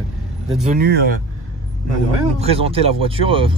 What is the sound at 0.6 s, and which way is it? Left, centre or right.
Speech, right.